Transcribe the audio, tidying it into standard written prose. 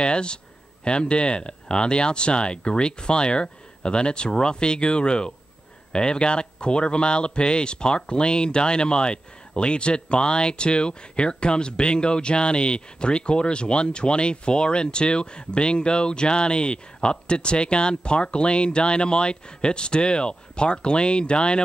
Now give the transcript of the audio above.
Has hemmed in on the outside, Greek Fire. Then it's Ruffy Guru. They've got a quarter of a mile to pace. Park Lane Dynamite leads it by 2. Here comes Bingo Johnny. 3/4, 124 and 2. Bingo Johnny up to take on Park Lane Dynamite. It's still Park Lane Dynamite.